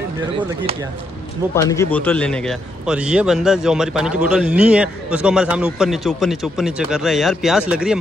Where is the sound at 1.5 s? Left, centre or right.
Centre.